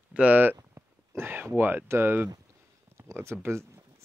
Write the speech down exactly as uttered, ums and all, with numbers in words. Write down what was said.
The, what, the, what's a